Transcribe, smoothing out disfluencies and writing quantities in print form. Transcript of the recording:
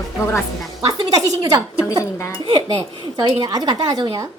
먹으러 왔습니다. 왔습니다, 시식요정. 정대준입니다. 네, 저희 그냥 아주 간단하죠, 그냥.